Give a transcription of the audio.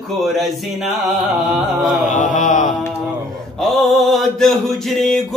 کور زینا او د حجرې.